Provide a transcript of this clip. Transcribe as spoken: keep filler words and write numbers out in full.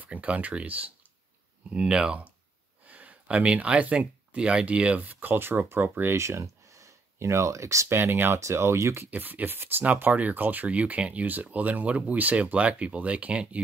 African countries? No. I mean, I think the idea of cultural appropriation, you know, expanding out to, oh, you if, if it's not part of your culture, you can't use it. Well, then what do we say of black people? They can't use